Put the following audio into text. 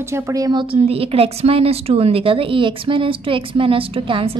వచ్చేప్పుడు ఏమవుతుంది? ఇక్కడ X minus two ఉంది కదా, ఈ x minus two, x minus two cancel.